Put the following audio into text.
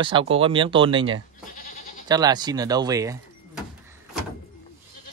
Sao cô có miếng tôn đây nhỉ? Chắc là xin ở đâu về ấy.